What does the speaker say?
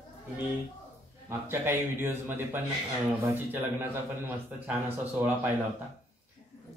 तुम्ही मागच्या काही व्हिडिओजमध्ये पण भाचीच्या लग्नाचा पण मस्त छान असा सोहळा पाहिला होता.